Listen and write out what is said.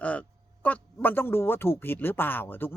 ก็มันต้องดูว่าถูกผิดหรือเปล่าถูก